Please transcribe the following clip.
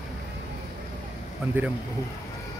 मन्दिरं बहु।